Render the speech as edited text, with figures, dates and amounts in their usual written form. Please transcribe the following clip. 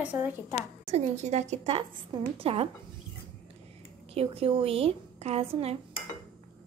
Essa daqui, tá? Essa gente daqui tá assim, tá? Que o kiwi, caso, né?